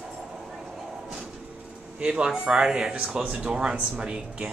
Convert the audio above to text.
Hey, Black Friday, I just closed the door on somebody again.